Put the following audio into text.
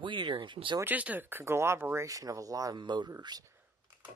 Weed eater engine. So it's just a conglomeration of a lot of motors.